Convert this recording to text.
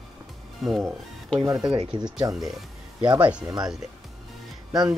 もう、恋丸太ぐらい削っちゃうんで、やばいですね、マジで。なんで、